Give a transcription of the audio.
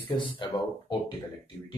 Discuss about optical activity.